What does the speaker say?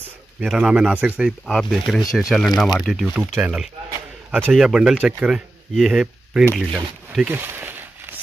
मेरा नाम है नासिर सईद, आप देख रहे हैं Shershah Landa market YouTube channel. अच्छा, ये आप बंडल चेक करें, ये है प्रिंट लीलन, ठीक है।